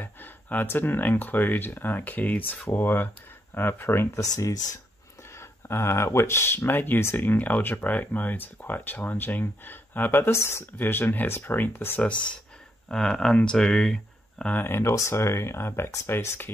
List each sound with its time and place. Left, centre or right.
0.0 s speech: left
4.1 s speech: left
5.7 s speech: left
10.3 s speech: left
12.0 s speech: left
12.8 s speech: centre
14.5 s speech: left
15.0 s speech: left